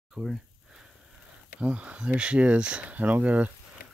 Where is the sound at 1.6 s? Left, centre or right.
Centre.